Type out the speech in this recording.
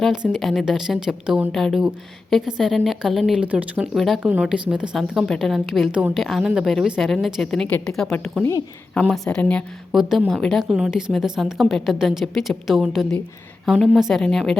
తీరాల్సింది అని దర్శన్ చెప్తూ ఉంటాడు. ఇక శరణ్య కళ్ళ నీళ్లు తుడుచుకుని విడాకుల నోటీస్ మీద సంతకం పెట్టడానికి వెళ్తూ ఉంటే ఆనంద భైరవి శరణ్య చేతిని గట్టిగా పట్టుకుని, అమ్మ శరణ్య వద్దమ్మ, విడాకుల నోటీస్ మీద సంతకం పెట్టొద్దని చెప్పి చెప్తూ ఉంటుంది. అవునమ్మా శరణ్య,